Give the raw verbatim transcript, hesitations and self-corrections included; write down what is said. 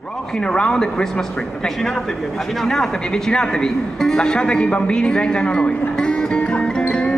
Rocking Around the Christmas Tree. Avvicinatevi, avvicinatevi. Avvicinatevi, avvicinatevi. Lasciate che i bambini vengano a noi.